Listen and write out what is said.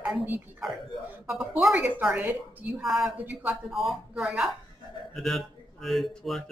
MVP cards. But before we get started, did you collect at all growing up? I did. I collected.